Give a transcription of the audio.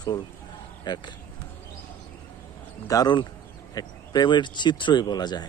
ফুল এক দারুণ এক প্রেমের চিত্রই বলা যায়।